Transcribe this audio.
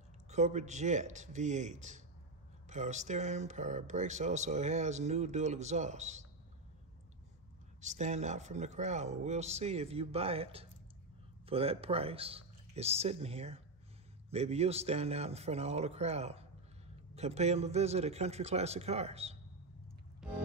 Cobra Jet V8. Power steering, power brakes, also has new dual exhaust. Stand out from the crowd. Well, we'll see if you buy it for that price. It's sitting here. Maybe you'll stand out in front of all the crowd. Come pay them a visit at Country Classic Cars.